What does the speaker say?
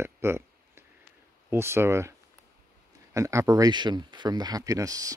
But also an aberration from the happiness.